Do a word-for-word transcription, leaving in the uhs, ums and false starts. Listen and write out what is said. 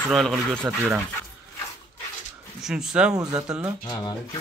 Chiroyli qilib ko'rsatib beramiz. Uchinchisi bu Zatilla. Ha, mana.